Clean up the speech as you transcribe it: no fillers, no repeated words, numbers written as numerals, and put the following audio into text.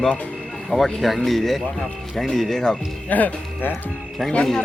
บ่เขาว่าแข็งดีเด้ บ่ครับ แข็งดีเด้ครับ ฮะ แข็งดี